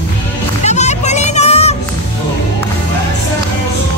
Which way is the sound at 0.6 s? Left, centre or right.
Left.